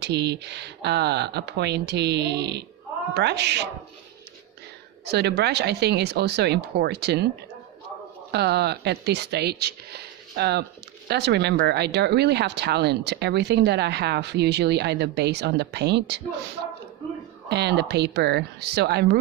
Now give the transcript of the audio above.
A pointy brush. So the brush, I think, is also important at this stage. Let's remember, I don't really have talent. Everything that I have usually either based on the paint and the paper. So I'm